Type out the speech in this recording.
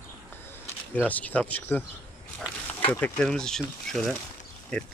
Biraz kitap çıktı. Köpeklerimiz için şöyle.